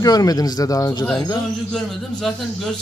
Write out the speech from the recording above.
Görmediniz de daha önceden de. Hayır, daha önce görmedim. Zaten göz